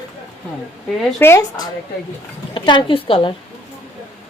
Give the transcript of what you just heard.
হ্যাঁ, paste. Paste. আর একটা Turkish colour.